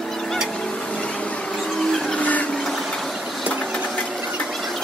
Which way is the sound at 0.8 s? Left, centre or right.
Left.